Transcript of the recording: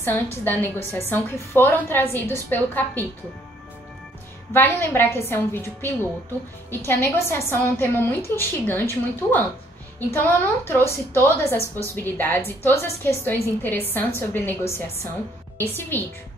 Da negociação que foram trazidos pelo capítulo. Vale lembrar que esse é um vídeo piloto e que a negociação é um tema muito instigante, muito amplo. Então eu não trouxe todas as possibilidades e todas as questões interessantes sobre negociação nesse vídeo.